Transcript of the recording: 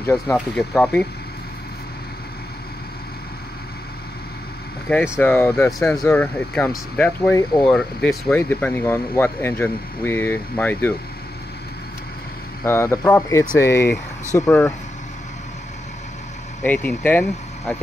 Just not to get copy. Okay, so the sensor, it comes that way or this way, depending on what engine we might do. The prop, it's a Super 1810. I